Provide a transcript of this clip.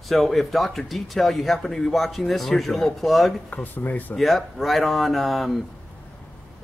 So if Dr. Detail, you happen to be watching this, here's your little plug. Costa Mesa. Yep, right on.